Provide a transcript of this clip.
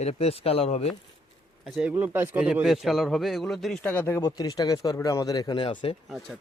এটা paste colour হবে। আচ্ছা, এগুলো প্রাইস কত করে? এই যে পেস্ট কালার হবে, এগুলো 30 টাকা থেকে 32 টাকা স্কোয়ার ফিট আমাদের এখানে আছে। আচ্ছা।